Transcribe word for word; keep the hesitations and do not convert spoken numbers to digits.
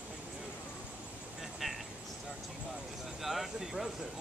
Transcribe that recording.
This is our tea box. This is our tea box.